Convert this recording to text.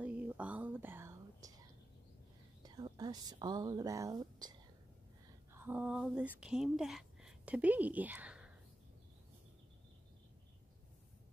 You all about, tell us all about how all this came to be.